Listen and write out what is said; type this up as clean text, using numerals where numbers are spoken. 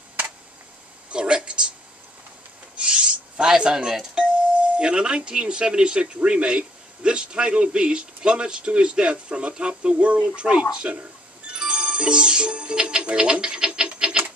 Correct. 500. In a 1976 remake, this title beast plummets to his death from atop the World Trade Center. Player one.